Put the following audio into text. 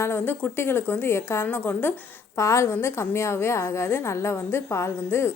அதனால் வந்து குட்டிகளுக்கு வந்து எக்காரணம் கொண்டு பால் வந்து கம்மியாகவே ஆகாது. நல்லா வந்து பால் வந்து.